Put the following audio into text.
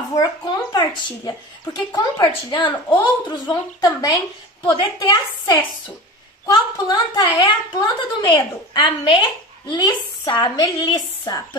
Favor, compartilha, porque compartilhando, outros vão também poder ter acesso. Qual planta é a planta do medo? A melissa, a melissa.